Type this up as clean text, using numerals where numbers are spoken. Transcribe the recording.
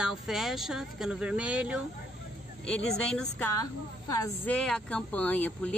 Fecha, fica no vermelho. Eles vêm nos carros fazer a campanha política.